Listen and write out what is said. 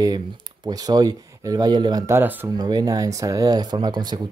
Pues hoy el Bayern levantara su novena ensaladera de forma consecutiva.